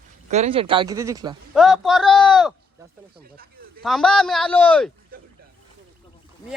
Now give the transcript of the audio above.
करण शेट, काल किती जिंकला? अ पोरो, थांबा, मी आलोय.